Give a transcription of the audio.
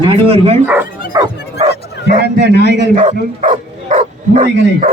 நடுவர்கள் சிறந்த நாய்கள் மற்றும் பூனைகளை.